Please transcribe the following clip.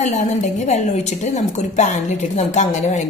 അല്ലാന്നുണ്ടെങ്കിൽ വെള്ളം ഒഴിച്ചിട്ട് നമുക്കൊരു പാനിലിട്ടിട്ട് നമുക്ക് അങ്ങനെ വേണമെങ്കിൽ.